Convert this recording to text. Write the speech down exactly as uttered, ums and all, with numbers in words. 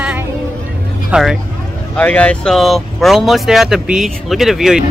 Alright. Alright guys, so we're almost there at the beach. Look at the view.